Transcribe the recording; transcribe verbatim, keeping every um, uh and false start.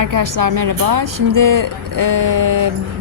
Arkadaşlar merhaba. Şimdi e,